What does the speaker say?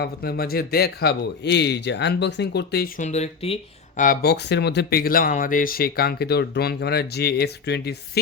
আপনাদের মাঝে দেখাবো। এই যে আনবক্সিং করতেই সুন্দর একটি বক্সের মধ্যে পেয়ে গেলাম আমাদের সেই কাঙ্ক্ষিত drone camera JS26।